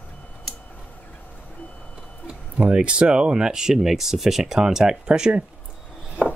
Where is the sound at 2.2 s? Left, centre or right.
Right.